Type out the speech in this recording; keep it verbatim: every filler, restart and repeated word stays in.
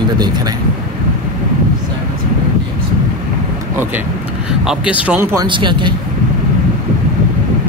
पे देख रहे हैं? Cyber security expert. Okay, आपके स्ट्रॉन्ग पॉइंट्स क्या क्या हैं?